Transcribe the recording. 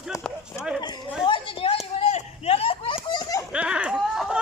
โอ้ย เดี๋ยวอีกไม่ได้ เดี๋ยว เดี๋ยว กู